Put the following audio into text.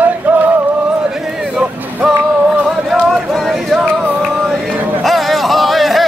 Hey.